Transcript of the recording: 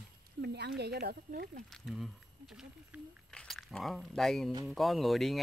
Mình đi ăn vậy cho đỡ khát nước nè. Ừ. Đó, đây có người đi ngang.